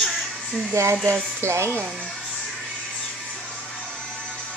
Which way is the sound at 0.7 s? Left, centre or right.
Right.